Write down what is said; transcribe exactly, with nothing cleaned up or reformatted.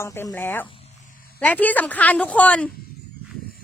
องเต็มแล้ว และที่สำคัญทุกคน